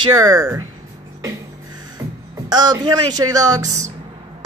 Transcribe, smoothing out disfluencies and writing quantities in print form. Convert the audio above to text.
Sure. Do you have any chili dogs?